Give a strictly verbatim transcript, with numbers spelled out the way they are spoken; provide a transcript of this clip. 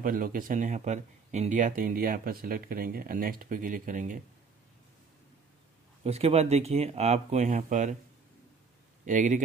पर लोकेशन यहाँ पर इंडिया, तो इंडिया यहाँ पर सेलेक्ट करेंगे और नेक्स्ट पे क्लिक करेंगे। उसके बाद देखिए आपको यहाँ पर एग्रीकल्चर।